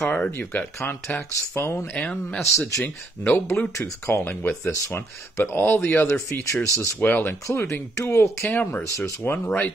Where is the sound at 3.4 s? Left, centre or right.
Left.